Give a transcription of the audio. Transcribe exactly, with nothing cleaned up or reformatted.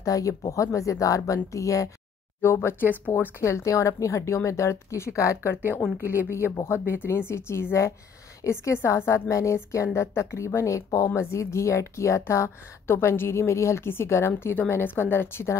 था। ये बहुत मज़ेदार बनती है। जो बच्चे स्पोर्ट्स खेलते हैं और अपनी हड्डियों में दर्द की शिकायत करते हैं उनके लिए भी ये बहुत बेहतरीन सी चीज़ है। इसके साथ साथ मैंने इसके अंदर तकरीबन एक पाव मज़ीद घी ऐड किया था। तो पंजीरी मेरी हल्की सी गर्म थी तो मैंने इसको अंदर अच्छी तरह।